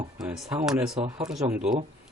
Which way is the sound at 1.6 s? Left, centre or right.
Right.